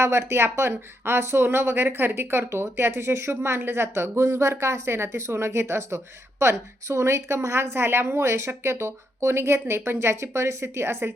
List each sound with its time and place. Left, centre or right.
0.0 s a woman's voice: right